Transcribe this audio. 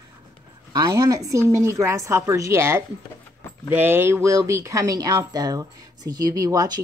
I haven't seen many grasshoppers yet. They will be coming out though, so you be watching.